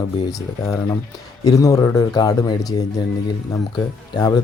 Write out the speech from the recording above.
ഉപയോഗിച്ചത്. കാരണം 200 രൂപയുടെ ഒരു കാർഡ് മേടിച്ച് കഴിഞ്ഞിട്ടുണ്ടെങ്കിൽ നമുക്ക് രാവിലെ.